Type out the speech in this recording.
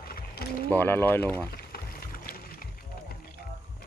บ่อละ100 โลอะ